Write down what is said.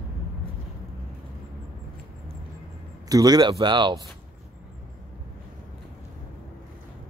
Dude, look at that valve.